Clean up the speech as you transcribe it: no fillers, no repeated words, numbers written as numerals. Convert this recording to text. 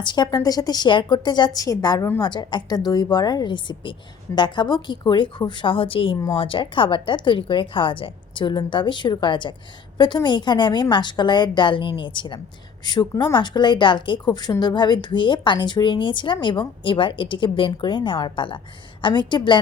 আজকে আপনাদের সাথে শেয়ার করতে যাচ্ছি দারুণ মজার একটা দই বড়ার রেসিপি। দেখাবো কি করে খুব সহজে এই মজার খাবারটা তৈরি করে খাওয়া যায়। চলুন তবে শুরু করা যাক। প্রথমে এখানে আমি মাসকলাইয়ের ডাল নিয়ে নিয়েছিলাম। শুকনো মাসকলাই ডালকে খুব সুন্দরভাবে ধুয়ে পানি ঝরিয়ে নিয়েছিলাম এবং এবার এটিকে ব্লেন্ড করে নেওয়ার পালা। আমি একটি